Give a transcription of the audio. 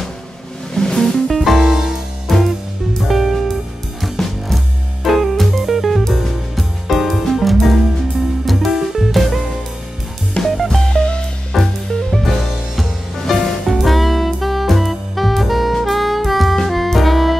(no speech)